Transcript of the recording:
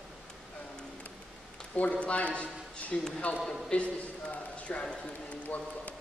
for the clients to help their business strategy and workflow.